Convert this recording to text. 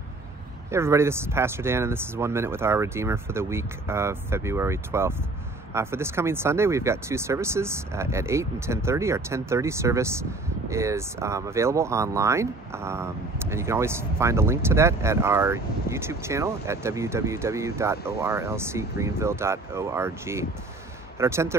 Hey everybody, this is Pastor Dan, and this is 1 Minute with Our Redeemer for the week of February 12th. For this coming Sunday, we've got two services at 8 and 10:30. Our 10:30 service is available online, and you can always find a link to that at our YouTube channel at www.orlcgreenville.org. At our 10:30